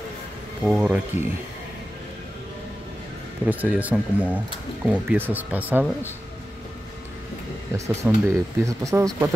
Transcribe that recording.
Por aquí. Pero estas ya son como piezas pasadas. Estas son de piezas pasadas, 4.